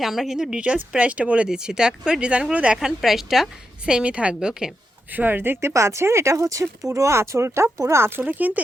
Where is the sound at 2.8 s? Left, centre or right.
Centre.